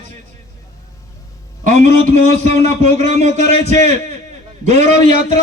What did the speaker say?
અમૃત મહોત્સવના પ્રોગ્રામો કરે છે, ગૌરવ યાત્રા.